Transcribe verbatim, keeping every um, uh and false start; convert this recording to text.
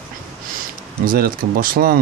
Зарядка пошла.